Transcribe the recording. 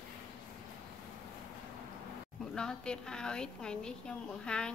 មកដល់ទៀតហើយថ្ងៃនេះខ្ញុំបង្ហាញ។